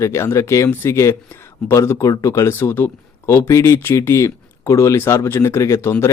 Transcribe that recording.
ಅಂದರೆ ಕೆಎಂಸಿಗೆ ಬರೆದುಕೊಟ್ಟು ಕಳಿಸುವುದು, ಒಪಿಡಿ ಚೀಟಿ ಕೊಡುವಲ್ಲಿ ಸಾರ್ವಜನಿಕರಿಗೆ ತೊಂದರೆ.